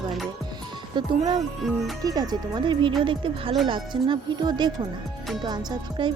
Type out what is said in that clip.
পারবে। তো তোমরা ঠিক আছে, তোমাদের ভিডিও দেখতে ভালো লাগছে না, ভিডিও দেখো না, কিন্তু আনসাবস্ক্রাইব।